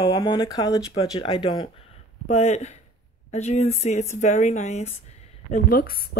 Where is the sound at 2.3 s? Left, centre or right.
Left.